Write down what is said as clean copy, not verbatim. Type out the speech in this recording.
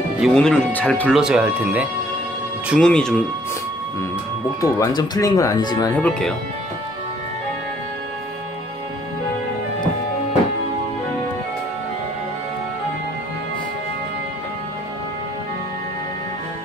이 오늘은 좀 잘 불러줘야 할 텐데 중음이 좀 목도 완전 풀린 건 아니지만 해볼게요.